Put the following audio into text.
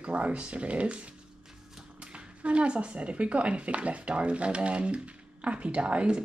Groceries. And as I said, if we've got anything left over, then happy days.